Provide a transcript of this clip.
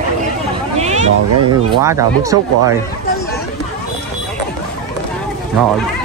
Rồi cái quá trời bức xúc rồi. Rồi.